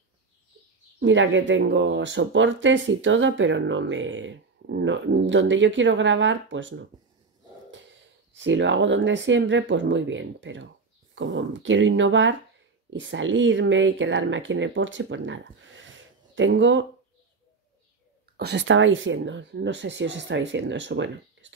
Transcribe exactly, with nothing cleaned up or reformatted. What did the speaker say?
Mira que tengo soportes y todo, pero no me... No, donde yo quiero grabar, pues no. Si lo hago donde siempre, pues muy bien, pero como quiero innovar y salirme y quedarme aquí en el porche, pues nada. Tengo... Os estaba diciendo, no sé si os estaba diciendo eso, bueno.